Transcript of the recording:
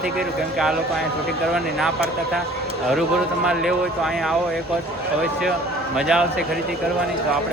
કર્યું, કેમ કે આ લોકો અહીંયા શૂટિંગ કરવાની ના પાડતા હતા. હરુભરું તમારે લેવું હોય તો અહીંયા આવો એક વખત અવશ્ય, મજા આવશે ખરીદી કરવાની. તો આપણે.